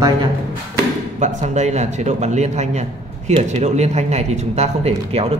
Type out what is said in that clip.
Tay nha. Vặn sang đây là chế độ bắn liên thanh nha. Khi ở chế độ liên thanh này thì chúng ta không thể kéo được.